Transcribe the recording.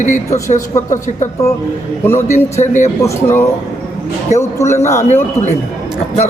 তো শেষ কথা, সেটা তো কোনোদিন সে নিয়ে প্রশ্ন কেউ তুলে না, আমিও তুলি না। আপনার।